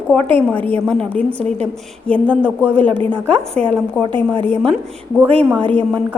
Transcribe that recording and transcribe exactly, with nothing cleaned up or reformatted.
கோட்டை மாரியம்மன் அப்படின்னு சொல்லிட்டு. எந்தெந்த கோவில் அப்படின்னாக்கா சேலம் கோட்டை மாரியம்மன், குகை மாரியம்மன்.